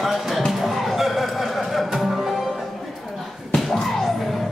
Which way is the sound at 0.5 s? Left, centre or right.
Centre.